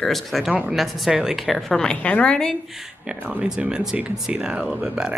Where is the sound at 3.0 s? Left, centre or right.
Centre.